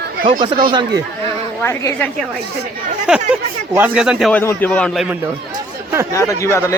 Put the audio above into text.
खाऊ कसं खाऊ सांग की. वास घ्यायचा आणि ठेवायचं. वास घ्यायचा आणि ठेवायचं म्हणते बघ ऑनलाईन म्हणल्यावर. नाही, आता घेऊया आता.